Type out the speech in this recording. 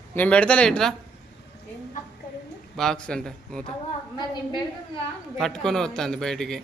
నేను పెడతలే, ఇట్రా. బాక్స్ అంటే మూత పట్టుకొని వస్తుంది బయటికి.